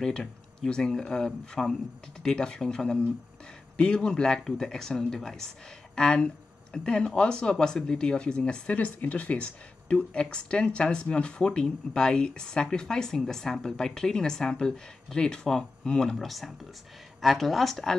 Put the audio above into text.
Using from data flowing from the BeagleBone Black to the external device. And then also a possibility of using a Cirrus interface to extend channels beyond 14 by sacrificing the sample, by trading the sample rate for more number of samples. At last, I'll